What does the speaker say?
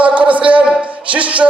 করেছিলেন। শিষ্য।